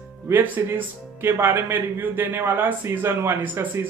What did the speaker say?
Web series के बारे में रिव्यू देने वाला। सीजन 1, इसका सीजन।